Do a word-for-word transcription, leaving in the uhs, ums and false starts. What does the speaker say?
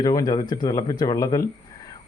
ജീരകവും ചതച്ചിട്ട് തിളപ്പിച്ച വെള്ളത്തിൽ.